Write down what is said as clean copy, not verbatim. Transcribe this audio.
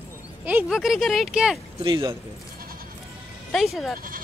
एक बकरी का रेट क्या है? 30,000 रुपये। 23,000।